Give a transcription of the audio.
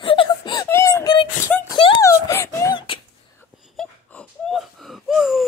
I'm gonna get killed.